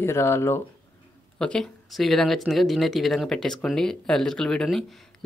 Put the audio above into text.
రాలో. Okay, so ఈ విధంగా వచ్చింది కదా, దీన్ని అయితే ఈ విధంగా పెట్టేసుకోండి లిరికల్ వీడియోని.